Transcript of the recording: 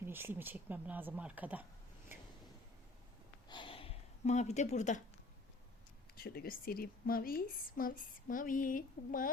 Güneşliğimi çekmem lazım arkada. Mavi de burada. Şöyle göstereyim. Mavis, mavis, mavi, mavi.